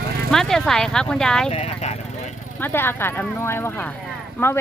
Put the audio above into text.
มาแต่ใสคะคุณยาย มาแต่อากาศอำนวยวะค่ะ มา